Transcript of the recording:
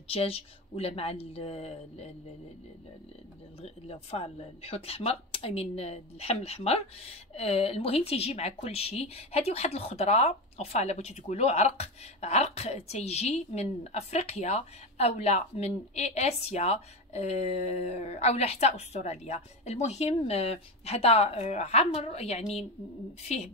الدجاج ولا مع الحوت الأحمر، I mean اللحم الأحمر. المهم تيجي مع كل شيء. هذه واحد الخضرة، enfin لا بغيتو تقولوا عرق تيجي من افريقيا أو لا من آسيا أو لا حتى استراليا. المهم هذا عمر يعني فيه.